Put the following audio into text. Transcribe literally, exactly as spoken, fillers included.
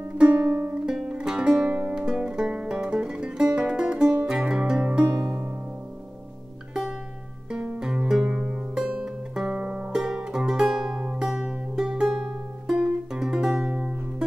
(no speech)